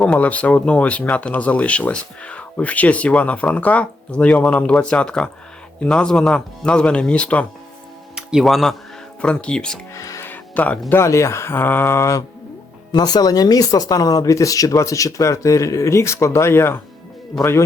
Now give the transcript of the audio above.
Але все одно ось вм'ятина залишилась. Ось в честь Івана Франка, знайома нам двадцятка, і назване місто Івано-Франківськ. Так, далі. Населення міста станом на 2024 рік складає в районі